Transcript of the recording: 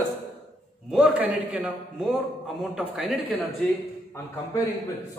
More amount of kinetic energy on comparing with.